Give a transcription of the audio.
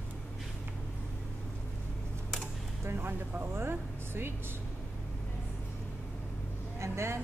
Turn on the power switch and then